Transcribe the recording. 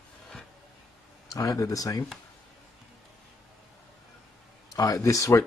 Alright, they're the same. Alright, this right